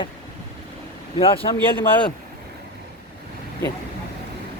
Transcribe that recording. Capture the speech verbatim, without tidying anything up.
Bir akşam geldim aradım. Gel.